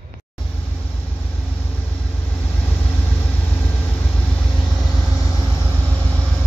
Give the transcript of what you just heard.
(no speech)